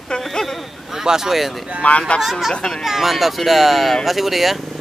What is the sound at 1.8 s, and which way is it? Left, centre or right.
Speech, left.